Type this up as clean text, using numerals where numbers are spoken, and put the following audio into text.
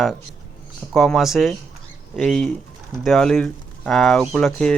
কম আছে। এই দেওয়ালির উপলক্ষে।